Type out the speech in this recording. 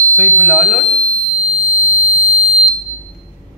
So it will alert.